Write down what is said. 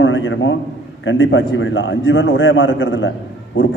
நினைக்கிறோமோ கண்டிப்பாக அச்சீவ் பண்ணிடலாம். 5 பேரில் ஒரே மாதிரி இருக்கிறது இல்லை. ஒரு.